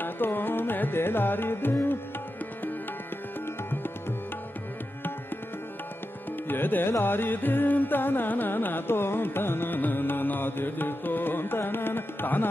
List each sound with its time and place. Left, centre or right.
0.0 s carnatic music: left
6.5 s carnatic music: left